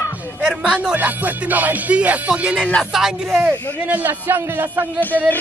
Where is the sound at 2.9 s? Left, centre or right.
Centre.